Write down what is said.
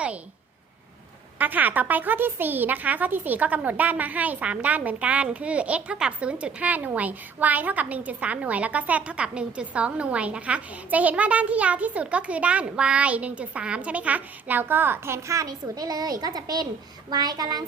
ย อะค่ะ ต่อไปข้อที่ 4 นะคะ ข้อที่ 4 ก็กำหนดด้านมาให้ 3 ด้านเหมือนกัน คือ x เท่ากับ 0.5 หน่วย y เท่ากับ 1.3 หน่วย แล้วก็ z เท่ากับ 1.2 หน่วยนะคะ จะเห็นว่าด้านที่ยาวที่สุดก็คือด้าน y 1.3 ใช่ไหมคะ เราก็แทนค่าในสูตรได้เลย ก็จะเป็น y กำลัง